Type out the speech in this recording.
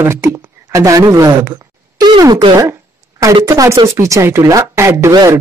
പ്രവൃത്തി, അതാണ് വേർബ്. ഇനി നമുക്ക് അടുത്ത parts of speech ആയിട്ടുള്ള അഡ്വേർബ്.